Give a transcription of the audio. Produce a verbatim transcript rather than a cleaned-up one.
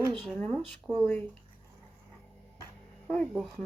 Боже, нема школи. Хай Бог.